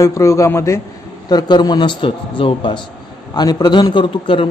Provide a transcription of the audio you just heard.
प्रयोगामध्ये तर कर्म नसतंच जवळपास, आणि प्रधान कर्तृ कर्म.